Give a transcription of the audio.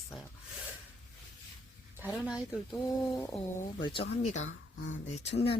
다른 아이들도 멀쩡합니다. 네, 측면.